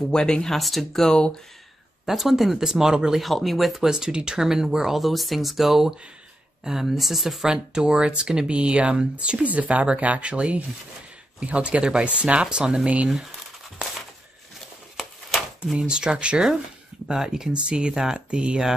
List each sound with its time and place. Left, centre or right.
0.1 s speech: centre
0.6 s speech: centre
1.1 s speech: centre
2.0 s speech: centre
3.2 s speech: centre
7.4 s speech: centre
15.6 s speech: centre